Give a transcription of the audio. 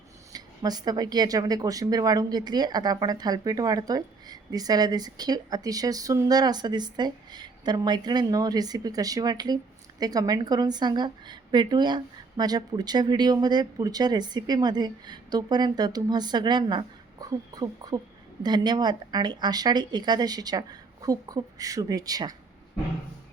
मस्तपैकी याच्यामध्ये कोशिंबीर वाढून घेतली आहे. आता आपण थालपीठ वाढतोय. दिसायला देखील अतिशय सुंदर असं दिसतंय. तर मैत्रिणींनो, रेसिपी कशी वाटली ते कमेंट करून सांगा. भेटूया माझ्या पुढच्या व्हिडिओमध्ये, पुढच्या रेसिपीमध्ये. तोपर्यंत तुम्हा सगळ्यांना खूप खूप खूप धन्यवाद आणि आषाढी एकादशीच्या खूप खूप शुभेच्छा.